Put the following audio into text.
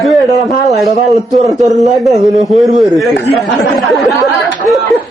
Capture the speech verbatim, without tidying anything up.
তুই এটা ভালো, এটা ভালো, তোর তোর লাগবে না, হইর বইর।